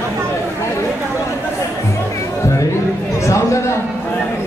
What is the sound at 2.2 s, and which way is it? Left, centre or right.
Music, left.